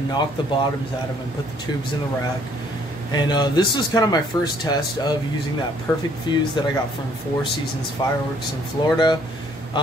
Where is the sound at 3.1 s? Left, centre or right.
Centre.